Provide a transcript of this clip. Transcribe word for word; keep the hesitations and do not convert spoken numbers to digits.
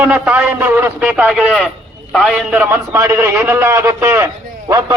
ತಾಯಂದಿರು ಉಳಿಸಬೇಕಾಗಿದೆ. ತಾಯಂದಿರ ಮನಸ್ಸು ಮಾಡಿದ್ರೆ ಏನೆಲ್ಲ ಆಗುತ್ತೆ. ಒಬ್ಬ.